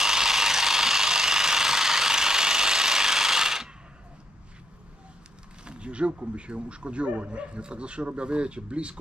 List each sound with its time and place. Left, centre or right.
0.0 s ratchet: centre
5.7 s speech: right